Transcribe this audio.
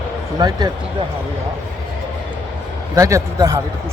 United တီးတဲ့ဟာလေးက United တီးတဲ့ဟာလေးတစ်ခု။